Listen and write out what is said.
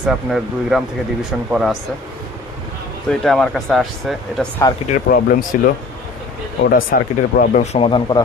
আপনার 2 গ্রাম থেকে ডিভিশন করা আছে। তো এটা আমার কাছে আসছে, এটা সার্কিটের প্রবলেম ছিল, ওটা সার্কিটের প্রবলেম সমাধান করা।